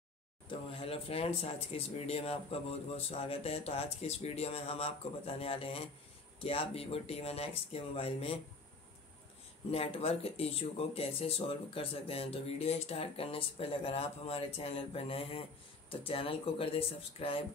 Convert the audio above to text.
तो hello friends, आज की इस वीडियो में आपका बहुत बहुत स्वागत है। तो आज की इस वीडियो में हम आपको बताने वाले हैं कि आप Vivo T1X के मोबाइल में नेटवर्क इशू को कैसे सॉल्व कर सकते हैं। तो वीडियो स्टार्ट करने से पहले अगर आप हमारे चैनल पर नए हैं तो चैनल को कर दे सब्सक्राइब।